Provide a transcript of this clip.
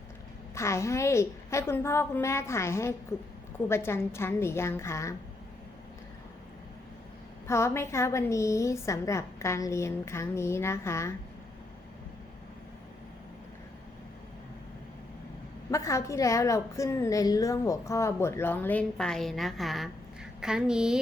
ถ่ายให้คุณพ่อคุณแม่ถ่ายให้ครูประจำชั้นหรือยังคะ พร้อมไหมคะวันนี้สำหรับการเรียนครั้งนี้นะคะ เมื่อคราวที่แล้วเราขึ้นในเรื่องหัวข้อบทร้องเล่นไปนะคะ ครั้งนี้